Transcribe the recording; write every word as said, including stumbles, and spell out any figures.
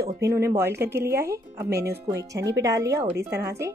और फिर उन्हें बॉईल करके लिया है। अब मैंने उसको एक छन्नी पे डाल लिया और इस तरह से।